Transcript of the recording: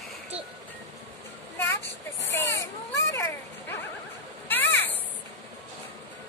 D. Match the same letter. S.